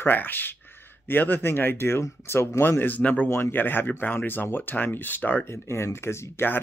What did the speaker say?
Trash. The other thing I do, so one is number one, you got to have your boundaries on what time you start and end, because you got